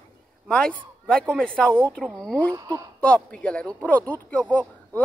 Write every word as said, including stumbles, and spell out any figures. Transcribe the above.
Mas vai começar outro muito top, galera. O produto que eu vou